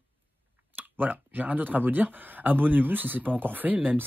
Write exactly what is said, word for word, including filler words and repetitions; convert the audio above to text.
Voilà, j'ai rien d'autre à vous dire. Abonnez-vous si c'est pas encore fait, même si